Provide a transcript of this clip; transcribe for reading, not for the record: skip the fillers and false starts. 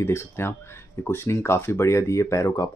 देख सकते हैं आप, ये कुशनिंग काफ़ी बढ़िया दी है पैरों का।